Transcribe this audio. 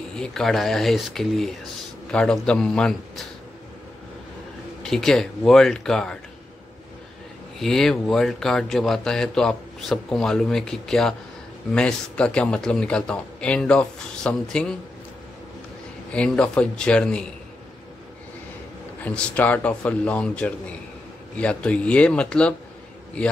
ये कार्ड आया है इसके लिए, card of the month, ठीक है, वर्ल्ड कार्ड। ये वर्ल्ड कार्ड जब आता है तो आप सबको मालूम है कि क्या मैं इसका क्या मतलब निकालता हूँ। End of something, end of a journey and start of a long journey. या तो ये मतलब। या।